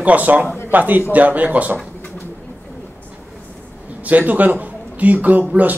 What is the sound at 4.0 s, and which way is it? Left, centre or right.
A man's voice, right.